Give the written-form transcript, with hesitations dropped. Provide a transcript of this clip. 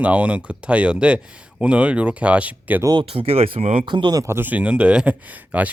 나오는 그 타이어인데 오늘 이렇게 아쉽게도 두 개가 있으면 큰 돈을 받을 수 있는데.